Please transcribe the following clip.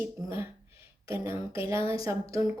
Nga kanang kailangan sabton.